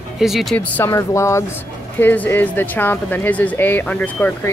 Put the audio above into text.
His YouTube Summer Vlogs. His is The Chomp, and then his is A_crazy.